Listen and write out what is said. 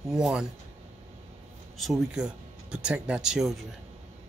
One, so we could protect our children.